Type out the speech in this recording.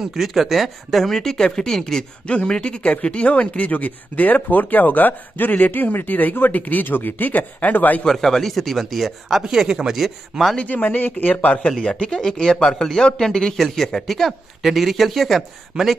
Increase करते हैं the humidity capacity increase, जो ह्यूमिडिटी की कैपेसिटी है वो इंक्रीज होगी। देयरफॉर क्या होगा, जो रिलेटिव ह्यूमिडिटी रहेगी वो डिक्रीज होगी, ठीक है, and vice versa वाली स्थिति बनती है। आप इसे ऐसे समझिए, मान लीजिए मैंने एक एयर पार्सल लिया, ठीक है, एक एयर पार्सल लिया और 10 डिग्री सेल्सियस है, ठीक है, 10 डिग्री सेल्सियस है। मैंने।